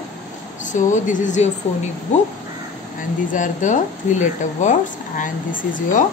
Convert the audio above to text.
So this is your phonic book and these are the three letter words and this is your